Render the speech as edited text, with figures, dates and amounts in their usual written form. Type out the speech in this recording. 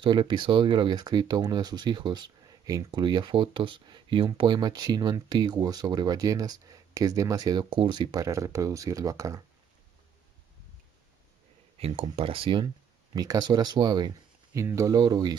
Del episodio lo había escrito uno de sus hijos e incluía fotos y un poema chino antiguo sobre ballenas que es demasiado cursi para reproducirlo acá. En comparación, mi caso era suave, indoloro y